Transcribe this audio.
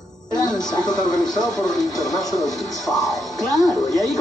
Esto está organizado por International Kids Fund. Claro, y ahí.